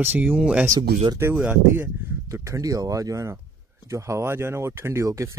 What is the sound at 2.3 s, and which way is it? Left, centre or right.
Speech, right.